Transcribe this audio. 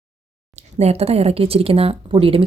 നേരത്തെ തയ്യാറാക്കി വെച്ചിരിക്കുന്ന പൊടിയുടെ.